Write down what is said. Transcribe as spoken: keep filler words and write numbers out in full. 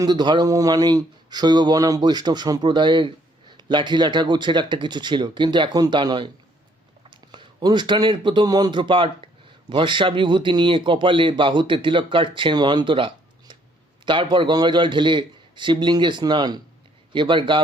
হিন্দু ধর্ম মানেই শৈব বনাম বৈষ্ণব সম্প্রদায়ের লাঠি লাঠা গোছের একটা কিছু ছিল, কিন্তু এখন তা নয়। অনুষ্ঠানের প্রথম মন্ত্রপাঠ, ভস্মা বিভূতি নিয়ে কপালে বাহুতে তিলক কাটছেন মহান্তরা। তারপর গঙ্গাজল ঢেলে শিবলিঙ্গে স্নান। এবার গা।